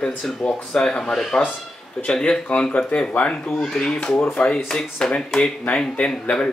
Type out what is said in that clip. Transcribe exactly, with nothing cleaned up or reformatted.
Pencil box है हमारे पास। तो चलिए काउंट करते हैं, one two three four five six seven eight nine ten eleven।